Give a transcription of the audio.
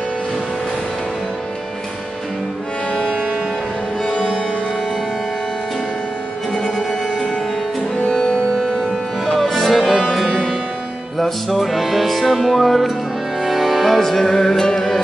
No sé de mí las horas de ese muerto ayer.